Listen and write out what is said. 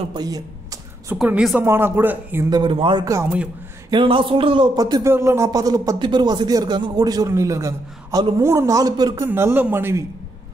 பையன். சுக்கிரன் நீசமானா கூட இந்த மாதிரி வாழ்க்கை அமையும். ஏன்னா நான் சொல்கிறதுல 10 பேரில் நான் பார்த்ததுல 10 பேர் வசதியாக இருக்காங்க, கோடீஸ்வரன் நிலையில் இருக்காங்க. அதில் 3-4 பேருக்கு நல்ல மனைவி.